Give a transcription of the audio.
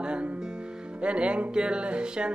En enkel.